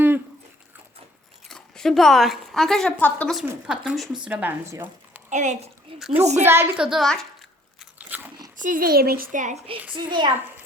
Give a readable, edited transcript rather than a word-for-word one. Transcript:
Süper. Arkadaşlar, patlamış mısıra benziyor. Evet. Çok güzel bir tadı var. Siz de yemek ister. Siz de yap.